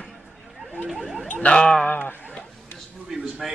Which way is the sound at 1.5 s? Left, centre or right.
Centre.